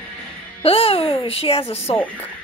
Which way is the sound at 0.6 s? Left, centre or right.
Centre.